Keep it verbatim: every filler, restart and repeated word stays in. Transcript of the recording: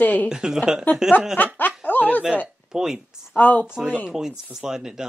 But, but it meant What was it? points. Oh, So they got points. points for sliding it down.